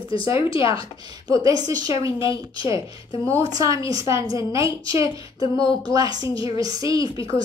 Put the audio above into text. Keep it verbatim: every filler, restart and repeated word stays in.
The zodiac, but this is showing nature. The more time you spend in nature, the more blessings you receive, because